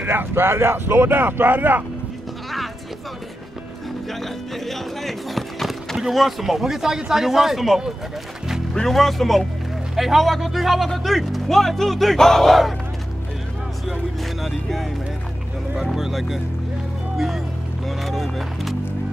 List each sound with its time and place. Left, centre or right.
0.0 s speech: right
4.1 s speech: centre
14.4 s speech: centre
17.8 s speech: centre